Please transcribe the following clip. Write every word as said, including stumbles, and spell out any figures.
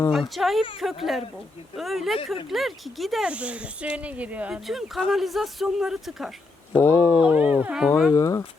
Acayip kökler bu. Öyle kökler ki gider böyle. Suyuna giriyor. Bütün kanalizasyonları tıkar. Oo, vay be.